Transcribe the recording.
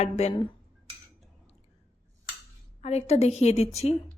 রাখবেন। আরেকটা দেখিয়ে দিচ্ছি।